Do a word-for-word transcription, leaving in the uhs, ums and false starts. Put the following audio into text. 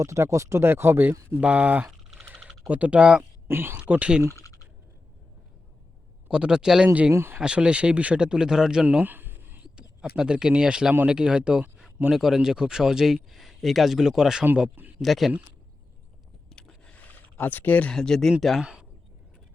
কতটা কষ্টদায়ক হবে বা কতটা কঠিন, কতটা চ্যালেঞ্জিং, আসলে সেই বিষয়টা তুলে ধরার জন্য আপনাদেরকে নিয়ে আসলাম। অনেকেই হয়তো মনে করেন যে খুব সহজেই এই কাজগুলো করা সম্ভব। দেখেন, আজকের যে দিনটা।